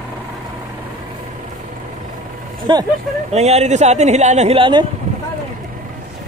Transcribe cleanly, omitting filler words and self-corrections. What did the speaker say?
Anong nangyari doon sa atin? Hilaan ng hilaan eh.